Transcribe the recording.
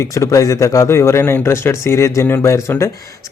Fixed price అయితే కాదు. ఎవరైనా interested, serious, genuine buyers ఉంటే.